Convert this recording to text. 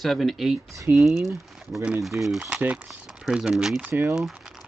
718. We're going to do 6 Prizm Retail.